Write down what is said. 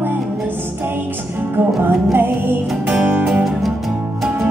When mistakes go unmade.